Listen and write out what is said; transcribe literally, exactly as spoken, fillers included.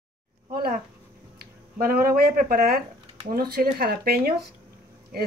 Hola. Bueno, ahora voy a preparar unos chiles jalapeños.